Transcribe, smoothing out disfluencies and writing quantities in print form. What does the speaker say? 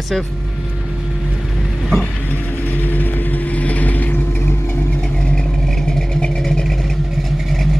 Safe.